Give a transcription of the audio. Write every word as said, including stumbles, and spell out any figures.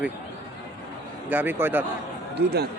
গাভী কয় দাঁত? দুই দাঁত।